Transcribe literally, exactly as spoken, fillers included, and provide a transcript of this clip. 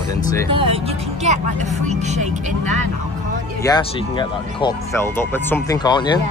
Didn't it? No, you can get like a Freak Shake in there now, can't you? Yeah, so you can get that cup filled up with something, can't you? Yeah.